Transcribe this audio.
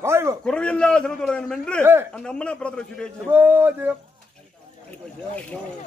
குறவில்லா செலுத்த வேண்டும் என்று அந்த அம்மனை பிரார்த்தனை.